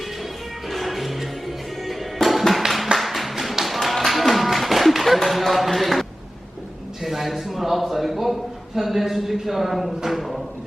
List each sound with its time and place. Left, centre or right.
0.7 s music: centre
2.6 s a sound: right
3.0 s clapping: centre
3.4 s music: centre
5.4 s a sound: centre
10.1 s speech: centre